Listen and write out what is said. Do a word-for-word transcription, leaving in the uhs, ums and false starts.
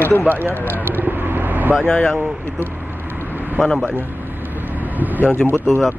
Itu mbaknya. Mbaknya yang itu. Mana mbaknya? Yang jemput tuh.